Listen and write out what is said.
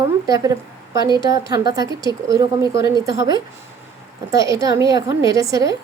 ট্যাপের পানিটা ঠান্ডা থাকে ঠিক ওই রকমই করে নিতে হবে। তা এটা আমি এখন নেড়ে ছেড়ে।